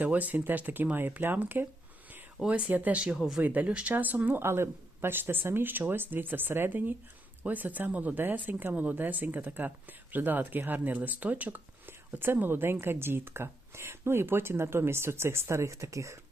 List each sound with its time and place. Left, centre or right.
0.0 s speech: centre
3.4 s speech: centre; by 16.1 s right